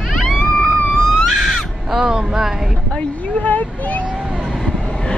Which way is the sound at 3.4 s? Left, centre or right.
Left.